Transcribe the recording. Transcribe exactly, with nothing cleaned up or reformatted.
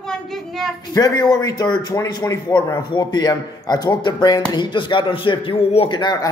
One getting nasty. February third, twenty twenty-four, around four P M I talked to Brandon. He just got on shift. You were walking out. I